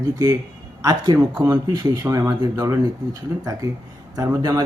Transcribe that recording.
ব্যানার্জিকে আজকের মুখ্যমন্ত্রী, সেই সময় আমাদের দলনেত্রী ছিলেন, তাকে তার মধ্যে আমাদের।